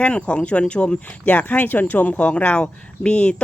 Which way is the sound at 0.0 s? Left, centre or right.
Centre.